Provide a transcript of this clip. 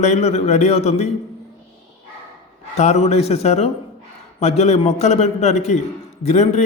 లైన్లు రెడీ అవుతుంది. తారు కూడా వేసేసారు. మధ్యలో ఈ మొక్కలు పెట్టుకోవడానికి గ్రీనరీ.